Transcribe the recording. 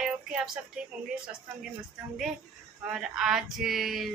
I hope कि आप सब ठीक होंगे, स्वस्थ होंगे, मस्त होंगे। और आज।